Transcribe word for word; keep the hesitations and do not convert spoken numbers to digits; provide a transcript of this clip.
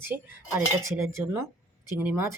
আর এটা ছেলের জন্য চিংড়ি মাছ।